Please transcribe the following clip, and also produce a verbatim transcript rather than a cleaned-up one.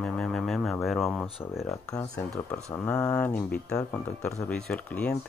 A ver, vamos a ver acá, centro personal, invitar, contactar servicio al cliente.